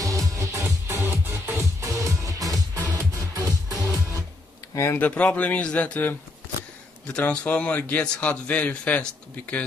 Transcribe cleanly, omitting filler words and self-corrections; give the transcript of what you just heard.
And the problem is that the transformer gets hot very fast